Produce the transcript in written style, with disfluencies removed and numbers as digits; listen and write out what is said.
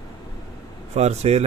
For sale.